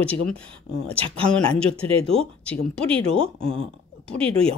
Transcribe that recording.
지금 작황은 안 좋더라도 지금 뿌리로.